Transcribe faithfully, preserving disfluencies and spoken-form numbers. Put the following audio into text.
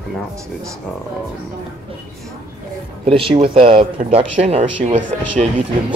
Pronounce this. Um, But is she with a production or is she with is she a YouTube?